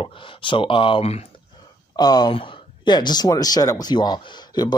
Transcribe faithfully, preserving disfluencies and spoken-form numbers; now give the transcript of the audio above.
So, um, um, yeah, just wanted to share that with you all. But